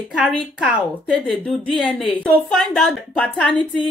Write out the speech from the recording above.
Carry cow take dey do DNA to find out paternity.